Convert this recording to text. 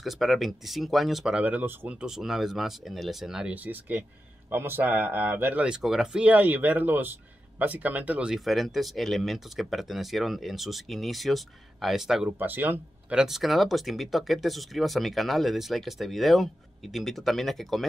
Que esperar 25 años para verlos juntos una vez más en el escenario. Así es que vamos a ver la discografía y ver básicamente los diferentes elementos que pertenecieron en sus inicios a esta agrupación. Pero antes que nada, pues te invito a que te suscribas a mi canal, le des like a este video y te invito también a que comentes.